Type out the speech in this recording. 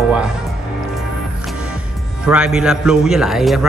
Bright Pillar Blue với lại.